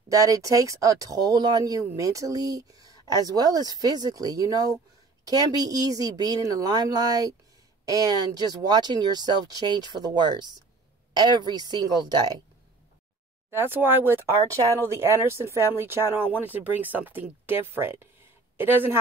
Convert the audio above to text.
That it takes a toll on you mentally as well as physically. You know, can be easy being in the limelight and just watching yourself change for the worse every single day. That's why with our channel, the Anderson Family Channel, I wanted to bring something different. It doesn't have